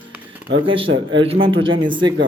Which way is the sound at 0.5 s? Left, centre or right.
Right.